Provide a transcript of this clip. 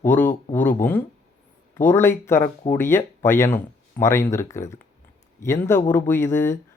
ஒரு உருபும் பொருளை தரக்கூடிய பயனும் மறைந்திருக்கிறது. எந்த உருபு இது?